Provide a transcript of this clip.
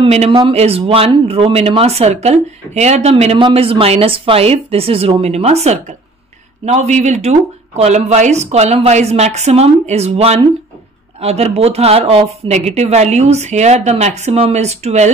Minimum is 1, row minima circle. Here the minimum is -5. This is row minima circle. Now we will do column wise. Column wise maximum is 1. Other both are of negative values. Here the maximum is 12.